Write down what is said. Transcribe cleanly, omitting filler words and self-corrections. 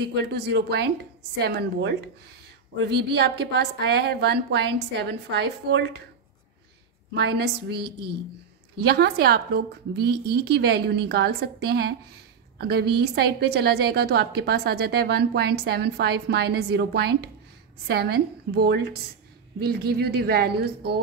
Equal to 0.7 volt और VB आपके पास आया है 1.75 volt minus VE। यहाँ से आप लोग VE की वैल्यू निकाल सकते हैं। अगर VE side पे चला जाएगा तो आपके पास आ जाता है 1.75 minus 0.7 volts will give you the values।